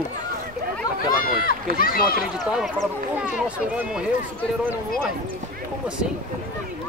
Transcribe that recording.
Naquela noite, porque a gente não acreditava, falava: como que o nosso herói morreu, o super-herói não morre? Como assim?